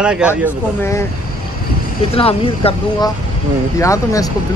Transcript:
क्या इसको मैं इतना अमीर कर दूंगा, यहाँ तो मैं इसको।